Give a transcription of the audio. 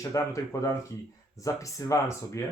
Siadałem do tej układanki, zapisywałem sobie.